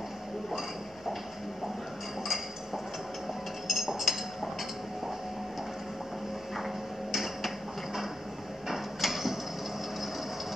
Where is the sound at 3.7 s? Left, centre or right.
Centre.